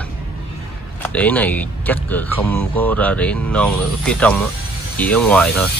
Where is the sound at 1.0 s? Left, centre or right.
Centre.